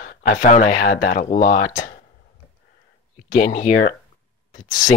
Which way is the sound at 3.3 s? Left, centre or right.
Left.